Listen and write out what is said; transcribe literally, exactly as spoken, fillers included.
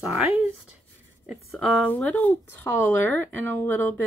Sized. It's a little taller and a little bit